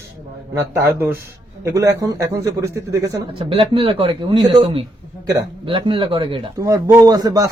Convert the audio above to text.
না তার দোষ, এগুলো এখন এখন যে পরিস্থিতি দেখেছে না। আচ্ছা, ব্ল্যাকমেল করে কি উনি না তুমি? কেডা? ব্ল্যাকমেল করে কেডা? তোমার বউ আছে।